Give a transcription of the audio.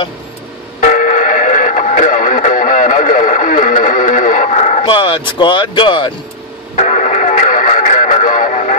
Yeah, Rico, man, I got a squeal in this radio. Mod Squad gone. Tell him I came and gone.